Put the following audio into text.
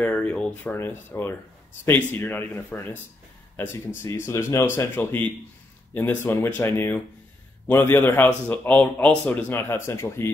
Very old furnace, or space heater, not even a furnace, as you can see. So there's no central heat in this one, which I knew. One of the other houses also does not have central heat.